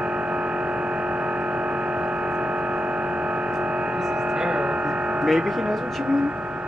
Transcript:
This is terrible. Maybe he knows what you mean?